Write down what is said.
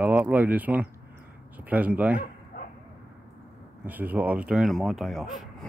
I'll upload this one. It's a pleasant day. This is what I was doing on my day off.